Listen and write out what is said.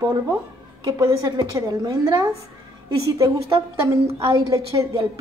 Polvo, que puede ser leche de almendras, y si te gusta también hay leche de alpino.